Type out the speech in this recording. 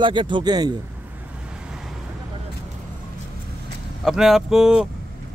ला के ठोके हैं ये। अपने आप को।